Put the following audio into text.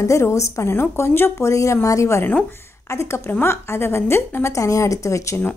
வந்து ரோஸ்ட் பண்ணணும். கொஞ்சம் பொரியிற மாதிரி வரணும். அதுக்கப்புறமா அதை வந்து நம்ம தனியாக எடுத்து வச்சிடணும்.